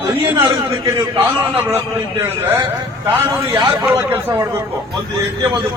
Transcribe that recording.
ದನಿಯನ್ನ ಅಡಗಿಸಲಿಕ್ಕೆ ನೀವು ಕಾನೂನನ್ನ ಬಳಸ್ತೀರಿ ಅಂತ ಹೇಳಿದ್ರೆ ಕಾನೂನು ಯಾರ ಪರವಾಗಿ ಕೆಲಸ ಮಾಡಬೇಕು? ಒಂದು ಹೆಜ್ಜೆ ಒಂದು.